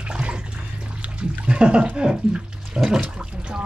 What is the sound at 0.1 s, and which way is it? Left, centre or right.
Bathtub, right.